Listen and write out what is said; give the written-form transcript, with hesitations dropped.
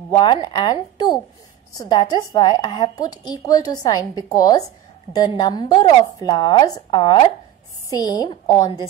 1 and 2. So that is why I have put equal to sign, because the number of flowers are same on this.